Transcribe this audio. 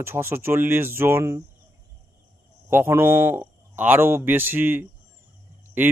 640 জন, কখনো আরও বেশি। এই।